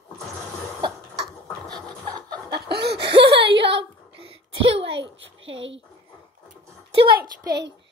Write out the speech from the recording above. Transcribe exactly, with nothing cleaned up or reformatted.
You have two H P. two H P.